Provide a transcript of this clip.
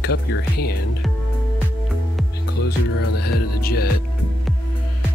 Cup your hand and close it around the head of the jet.